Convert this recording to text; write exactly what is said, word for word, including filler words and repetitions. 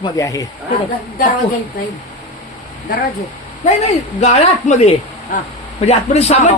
मध्ये आहे. दरवाजा येत नाही, दरवाजे. नाही नाही गाळा आतमध्ये. हा. म्हणजे आतमध्ये सामान.